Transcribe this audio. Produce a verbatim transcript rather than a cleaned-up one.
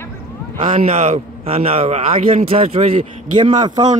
I know, I know. I get in touch with you. Give my phone.